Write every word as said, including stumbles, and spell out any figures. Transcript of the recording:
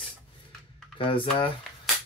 'Cause, uh,